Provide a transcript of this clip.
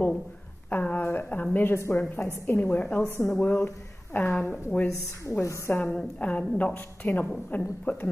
Measures were in place anywhere else in the world was not tenable and would put them.